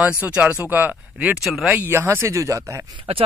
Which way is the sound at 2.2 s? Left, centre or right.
Right.